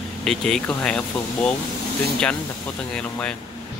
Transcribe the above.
Địa chỉ cửa hàng ở phường 4, Tuyến Chánh, thành phố Tân An, Long An.